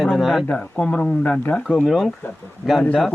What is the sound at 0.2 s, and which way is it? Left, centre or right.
Speech, centre.